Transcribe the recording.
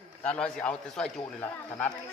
จารย์ลอยสิเอาแต่ซอยจุนี่ล่ะถนัด